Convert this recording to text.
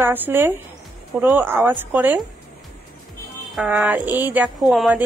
আসলে পুরো আওয়াজ করে। আর এই দেখো আমাদের।